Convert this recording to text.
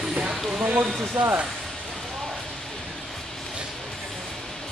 Keep on working to the side.